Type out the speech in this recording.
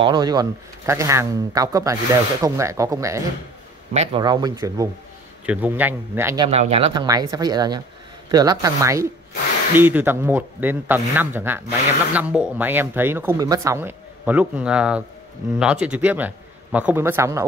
Thôi, chứ còn các cái hàng cao cấp này thì đều sẽ công nghệ, có công nghệ hết. Mét vào roaming chuyển vùng nhanh. Nếu anh em nào nhà lắp thang máy sẽ phát hiện ra nhá. Tức là lắp thang máy đi từ tầng 1 đến tầng 5 chẳng hạn, mà anh em lắp 5 bộ mà anh em thấy nó không bị mất sóng ấy, mà lúc nói chuyện trực tiếp này mà không bị mất sóng là.